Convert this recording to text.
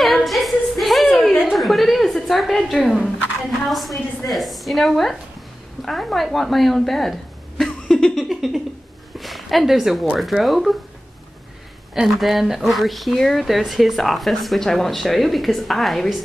And this is our bedroom. Look what it is. It's our bedroom. And how sweet is this? You know what? I might want my own bed. And there's a wardrobe. And then over here, there's his office, which I won't show you because I respect.